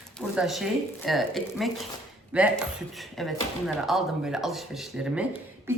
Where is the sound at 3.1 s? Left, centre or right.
Centre.